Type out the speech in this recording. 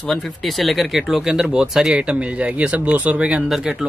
150 से लेकर कैटलॉग के अंदर बहुत सारी आइटम मिल जाएगी। ये सब 200 रुपए के अंदर कैटलॉग।